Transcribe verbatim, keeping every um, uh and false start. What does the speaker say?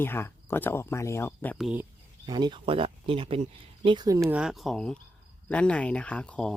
นี่ค่ะ ก็จะออกมาแล้วแบบนี้นะนี่เขาก็จะนี่นะเป็นนี่คือเนื้อของ ด้านในนะคะของ